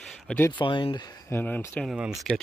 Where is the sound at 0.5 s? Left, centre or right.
Centre.